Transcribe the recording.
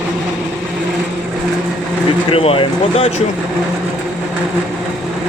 Відкриваємо подачу.